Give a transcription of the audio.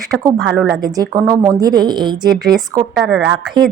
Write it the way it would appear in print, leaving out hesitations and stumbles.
এটা খুব ভালো লাগে যে কোনো মন্দিরেই এই যে ড্রেস কোডটা রাখে।